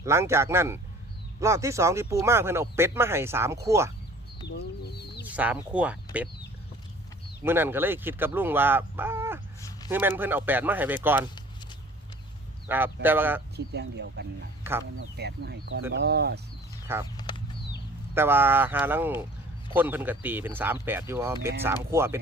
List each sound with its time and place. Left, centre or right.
0.0 s speech: centre
4.4 s chicken: left
5.3 s speech: centre
7.4 s speech: centre
9.6 s a sound: centre
9.9 s speech: centre
12.6 s speech: centre
13.7 s speech: right
14.6 s speech: centre
15.1 s speech: right
17.2 s a sound: centre
18.1 s speech: centre